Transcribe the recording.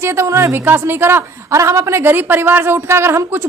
चाहिए था, उन्होंने विकास नहीं करा। और हम अपने गरीब परिवार से उठकर अगर हम कुछ।